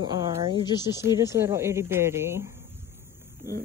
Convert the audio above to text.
Are. You're just the sweetest little itty bitty.